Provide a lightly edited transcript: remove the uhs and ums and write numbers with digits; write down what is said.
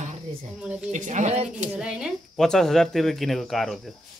50,000 तिरेर किनेको कार हो त्यो।